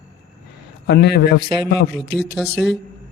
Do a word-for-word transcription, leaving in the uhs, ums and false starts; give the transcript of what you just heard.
અને વ્યવસાયમાં વૃદ્ધિ થશે.